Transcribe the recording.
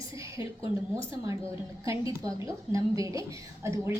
ಹೆಸರು ಹೇಳ್ಕೊಂಡು ಮೋಸ ಮಾಡುವವರನ್ನು ಖಂಡಿತವಾಗ್ಲೂ ನಂಬೇಡಿ. ಅದು ಒಳ್ಳೆ.